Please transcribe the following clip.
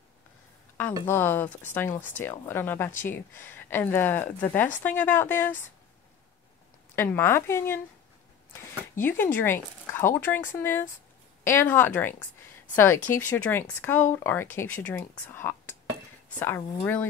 I love stainless steel. I don't know about you. And the best thing about this, in my opinion, you can drink cold drinks in this and hot drinks. So it keeps your drinks cold or it keeps your drinks hot. So I really